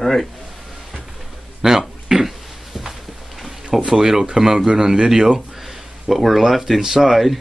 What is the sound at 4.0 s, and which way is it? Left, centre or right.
Speech, centre.